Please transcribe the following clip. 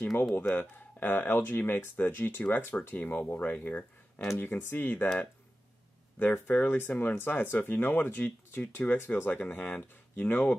T-Mobile. The LG makes the G2X for T-Mobile right here, and you can see that they're fairly similar in size. So if you know what a G2X feels like in the hand, you know